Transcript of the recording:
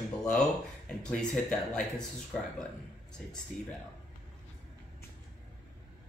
Below, and please hit that like and subscribe button. Sage Steve out.